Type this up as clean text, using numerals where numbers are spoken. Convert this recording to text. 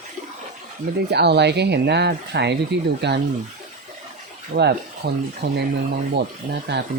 ไม่ได้จะเอาอะไรแค่เห็นหน้าถ่ายให้พี่ๆดูกัน ว่าแบบคนในเมืองบางบทหน้าตาเป็น